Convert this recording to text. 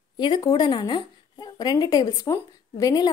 இது கூட நான் 2 table spoon vanilla.